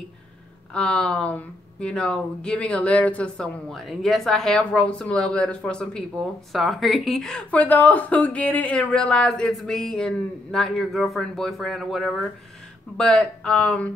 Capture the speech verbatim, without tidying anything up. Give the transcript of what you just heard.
um, you know, giving a letter to someone. And yes, I have wrote some love letters for some people. Sorry for those who get it and realize it's me and not your girlfriend, boyfriend, or whatever. But, um,